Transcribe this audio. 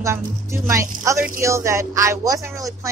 I'm going to do my other deal that I wasn't really planning.